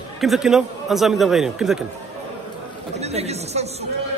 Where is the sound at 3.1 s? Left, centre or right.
Centre.